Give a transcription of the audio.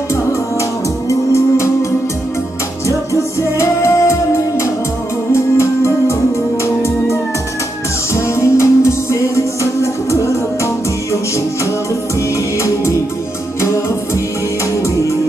हूँ जब से मिला हूँ। Shining in the sand, it's like a pearl upon the ocean. Come and feel me, girl, feel me.